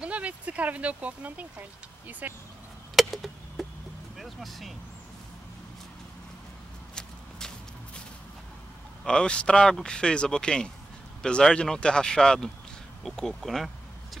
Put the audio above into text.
Segunda vez que esse cara vendeu coco, não tem carne. Isso é... Mesmo assim. Olha o estrago que fez a Boquem. Apesar de não ter rachado o coco, né?